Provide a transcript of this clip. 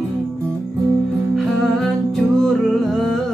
Hancur.